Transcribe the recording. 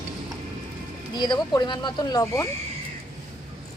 দিয়ে দেবো পরিমাণ মতন লবণ।